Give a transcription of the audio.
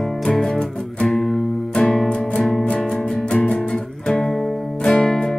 Do, do.